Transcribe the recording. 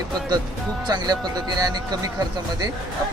पद्धत खूप चांगल्या पद्धतीने आणि कमी खर्चामध्ये आपण.